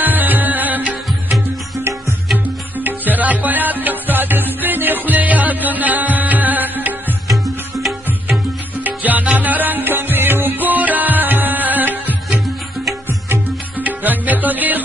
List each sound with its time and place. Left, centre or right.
0.0 s music: right
2.3 s music: right
8.8 s music: right
13.7 s music: right